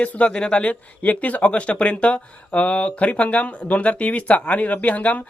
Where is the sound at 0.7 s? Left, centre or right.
Left.